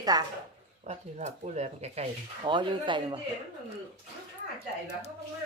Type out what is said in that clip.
ค่ะ วัดที่พระผู้แหลมใกล้ๆ อ๋ออยู่ไกลบ่ มันค่าใจแล้วเขาต้องมา